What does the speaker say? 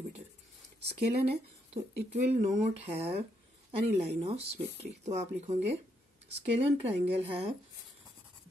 Scalene है तो it will not have any line of symmetry. तो आप लिखोगे scalene triangle have.